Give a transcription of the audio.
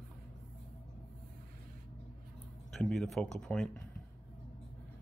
Could be the focal point.